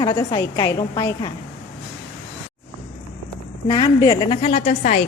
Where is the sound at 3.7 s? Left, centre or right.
Centre.